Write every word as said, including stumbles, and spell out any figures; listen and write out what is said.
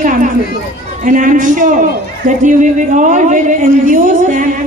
Come true. And I'm sure that you will all will enthuse them.